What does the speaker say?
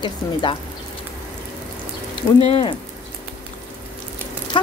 먹겠습니다. 오늘.